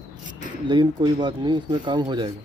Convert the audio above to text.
लेकिन कोई बात नहीं, इसमें काम हो जाएगा।